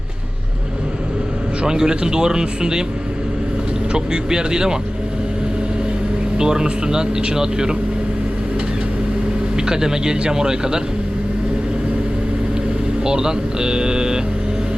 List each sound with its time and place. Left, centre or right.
1.6 s speech: centre
3.9 s speech: centre
6.3 s speech: centre
9.6 s speech: centre
13.1 s speech: centre